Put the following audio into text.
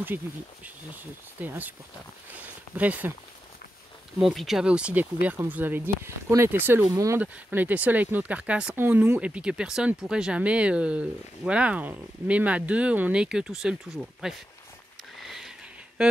Bouger du lit. C'était insupportable. Bref. Bon, puis que j'avais aussi découvert, comme je vous avais dit, qu'on était seul au monde, qu'on était seul avec notre carcasse en nous, et puis que personne ne pourrait jamais, voilà, même à deux, on n'est que tout seul toujours. Bref.